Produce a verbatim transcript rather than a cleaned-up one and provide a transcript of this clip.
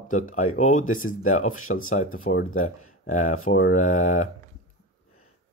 Dot I O. This is the official site for the uh, for uh,